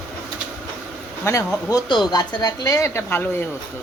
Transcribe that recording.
মানে হতো গাছে রাখলে এটা ভালো হতো।